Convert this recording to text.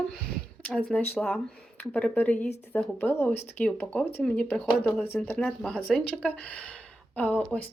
Знайшла. При переїзді загубила ось такій упаковці. Мені приходило з інтернет-магазинчика. Ось.